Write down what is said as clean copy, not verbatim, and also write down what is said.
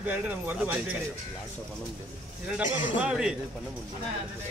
நமக்கு வரது வாய்ப்பே கிடையாது. லாஸ்ட்டாக பண்ண முடியாது. இரண்டு டப்பா பண்ணுமா அப்படி? பண்ண முடியாது.